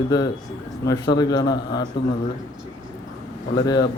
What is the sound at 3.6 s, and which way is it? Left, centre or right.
Speech, centre.